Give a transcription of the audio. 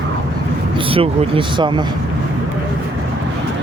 Сьогодні саме.